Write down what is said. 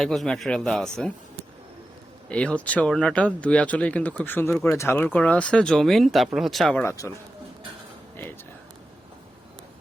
গজ ম্যাটেরিয়াল দেওয়া আছে। এই হচ্ছে ওড়নাটা, দুই আঁচলেই কিন্তু খুব সুন্দর করে ঝালর করা আছে, জমিন, তারপর হচ্ছে আবার আঁচল। এই যে।